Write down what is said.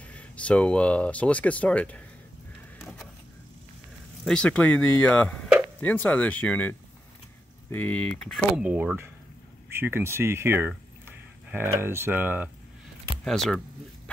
So let's get started. Basically, the inside of this unit, the control board, which you can see here, has our